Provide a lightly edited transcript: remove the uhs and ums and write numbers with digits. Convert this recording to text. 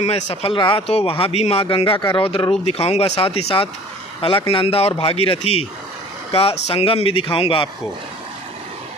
मैं सफल रहा तो वहाँ भी माँ गंगा का रौद्र रूप दिखाऊंगा, साथ ही साथ अलकनंदा और भागीरथी का संगम भी दिखाऊंगा आपको।